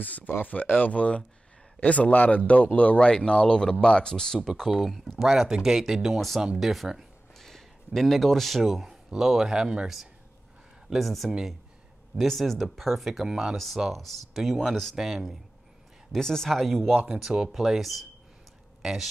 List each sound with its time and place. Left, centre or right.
0.0 s speech: left
0.9 s speech: left; by 7.1 s centre
7.3 s a man's voice: centre
15.0 s speech: centre
16.1 s speech: centre